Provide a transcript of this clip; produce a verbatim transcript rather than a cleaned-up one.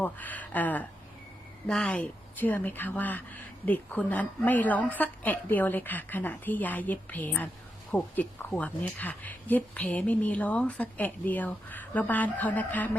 เอ่อ ได้เชื่อไหมคะว่า เด็กคนนั้นไม่ร้องสักแอะเดียวเลยค่ะ ขณะที่ยายเย็บแผลหกเจ็ดขวบเนี่ยค่ะ เย็บแผลไม่มีร้องสักแอะเดียวแล้วบ้านเขานะคะ